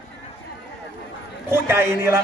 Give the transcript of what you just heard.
คู่ใจนี่ละ